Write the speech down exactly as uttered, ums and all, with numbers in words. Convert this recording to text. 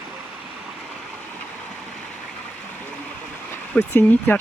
Оцініть.